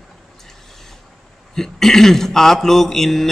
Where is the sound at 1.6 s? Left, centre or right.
Centre.